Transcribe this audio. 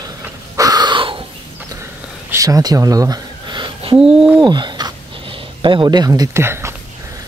Sa thiều lửa. Hú. Cái hồ đen thịt.